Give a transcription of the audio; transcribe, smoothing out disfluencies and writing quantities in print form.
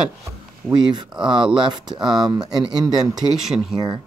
We've left an indentation here.